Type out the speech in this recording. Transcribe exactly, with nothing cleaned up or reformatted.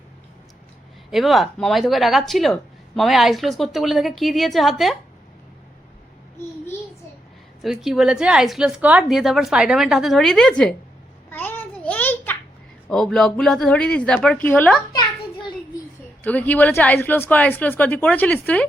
এ বাবা, মামাই তোকে রাগাচ্ছিল? মামাই আইস ক্লোজ করতে বলে তোকে কি দিয়েছে হাতে? তোকে কি বলেছে? আইস ক্লোজ কর, দিয়ে তারপর স্পাইডারম্যানটা হাতে ধরিয়ে দিয়েছে। ও ব্লকগুলো হাতে ধরিয়ে দিয়েছে। তারপর কি হলো? তোকে কি বলেছে? আইস ক্লোজ কর, আইস ক্লোজ কর, তুই করেছিলিস তুই?